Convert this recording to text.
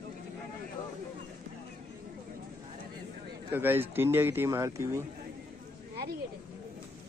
तो guys India की team हारती हुई।